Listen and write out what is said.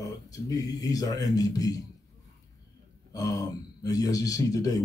To me, he's our MVP. As you see today,